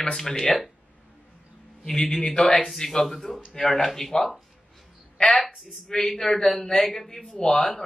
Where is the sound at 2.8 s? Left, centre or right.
Centre.